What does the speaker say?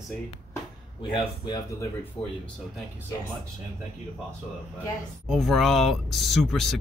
See, we have delivered for you. So thank you so much, and thank you to Posterlo. Yes. Overall, super